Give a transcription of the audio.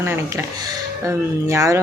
நினைக்கிறேன். யாரும்.